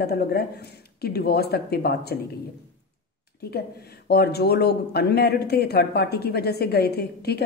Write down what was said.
ज़्यादा लग रहा है कि डिवोर्स तक पे बात चली गई है, ठीक है। और जो लोग अनमैरिड थे, थर्ड पार्टी की वजह से गए थे, ठीक है।